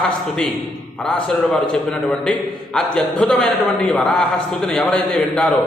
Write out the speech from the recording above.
స్తుతి, పరాశరుడు వారు చెప్పినటువంటి అత్యద్భుతమైనటువంటి వరాహస్తుతిని ఎవరైతే వింటారో.